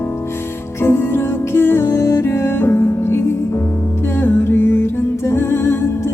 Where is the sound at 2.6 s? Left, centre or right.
Left.